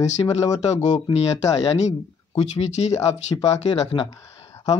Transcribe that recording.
Privacy मतलब होता है गोपनीयता, यानी कुछ भी चीज़ आप छिपा के रखना। हम।